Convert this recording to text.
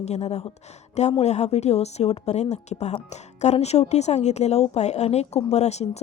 घेणार आहोत. त्यामुळे हा व्हिडिओ शेवटपर्यंत नक्की पहा, कारण शेवटी सांगितलेला उपाय अनेक कुंभ राशींचं.